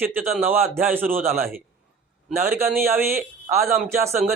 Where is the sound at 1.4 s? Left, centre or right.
Right.